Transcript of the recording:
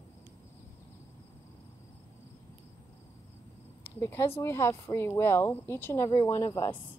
Because we have free will, each and every one of us.